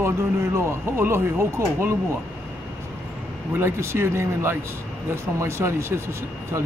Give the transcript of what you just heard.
Nui nui loa. Ho'olohe, houkou, holomua. We'd like to see your name in lights. That's from my son. He says to tell